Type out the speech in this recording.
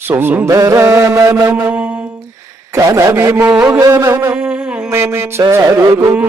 സുന്ദരാനനം കനവിമോഹനം നിൻ ചാരുകും.